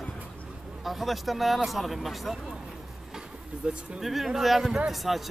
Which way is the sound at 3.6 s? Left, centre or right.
Right.